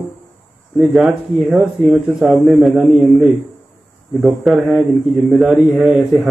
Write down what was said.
ने जांच की है और CMHO साहब ने मैदानी अमले जो डॉक्टर हैं जिनकी जिम्मेदारी है ऐसे।